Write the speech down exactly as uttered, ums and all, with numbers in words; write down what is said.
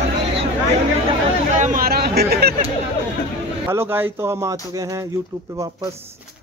Hello guys, तो हम आ चुके हैं यूट्यूब पे वापस।